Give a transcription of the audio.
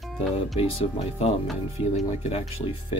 the base of my thumb and feeling like it actually